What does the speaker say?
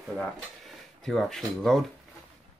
For that to actually load.